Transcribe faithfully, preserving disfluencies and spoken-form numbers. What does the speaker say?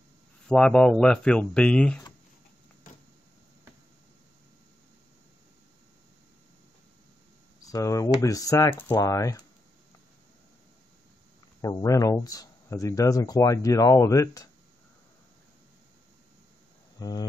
Fly ball left field B. So it will be a sac fly for Reynolds, as he doesn't quite get all of it.